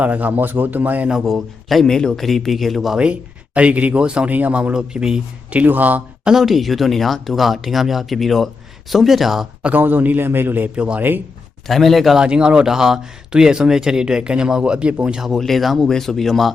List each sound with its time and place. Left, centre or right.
0.0 s speech: right
1.1 s speech: centre
3.0 s speech: right
4.3 s speech: right; by 5.2 s centre
5.6 s speech: right
6.2 s speech: centre
9.6 s a man's voice: right
10.8 s speech: right
11.7 s speech: centre
12.1 s speech: centre
15.4 s speech: centre